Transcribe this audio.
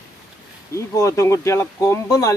ഈ പോത്തും കുട്ടികളെ കൊമ്പ് നല്ല.